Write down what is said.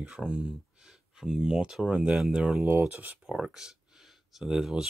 From the motor, and then there are lots of sparks. So that was